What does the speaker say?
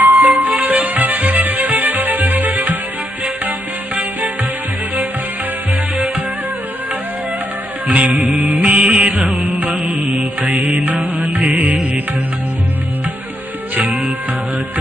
నిమ్మీరవ్వంతైనా లేక చింత.